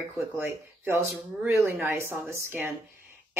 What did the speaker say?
Quickly. Feels really nice on the skin.